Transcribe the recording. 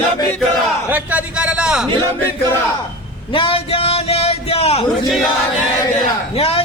निलंबित करा. भ्रष्ट अधिकाऱ्याला निलंबित करा. न्याय द्या, न्याय द्या. न्याय.